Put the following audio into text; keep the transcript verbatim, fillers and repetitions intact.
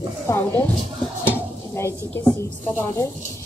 Powder, इलायची के seeds का पाउडर।